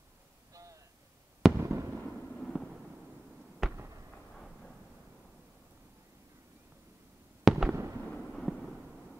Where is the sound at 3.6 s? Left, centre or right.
Centre.